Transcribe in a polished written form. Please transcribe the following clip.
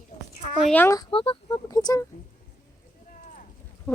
어, 양아, 와봐, 와봐, 괜찮아.